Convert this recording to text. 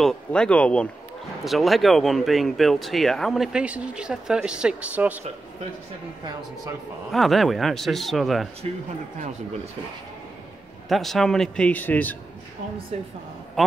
Lego one. There's a Lego one being built here. How many pieces did you say? 36 or so? 37,000 so far. Ah, there we are. It says so there. 200,000 when it's finished. That's how many pieces on so far.